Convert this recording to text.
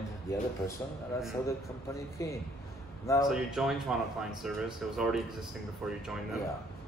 The other person, and that's how the company came. Now, So you joined Toronto Appliance Service. It was already existing before you joined them. Yeah.